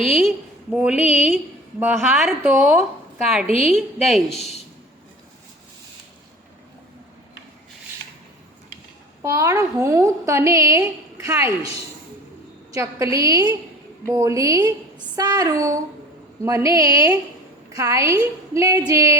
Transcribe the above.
બોલી, બહાર તો કાઢી દઈશ, પણ હું તને ખાઈશ. ચકલી બોલી, સારું, મને ખાઈ લેજે.